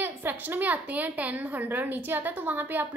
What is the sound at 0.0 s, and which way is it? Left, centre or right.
A woman's voice, right.